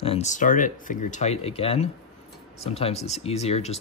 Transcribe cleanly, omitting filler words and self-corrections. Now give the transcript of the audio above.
And start it, finger tight again. Sometimes it's easier just